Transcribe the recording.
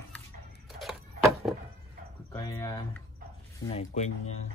Cây này quên.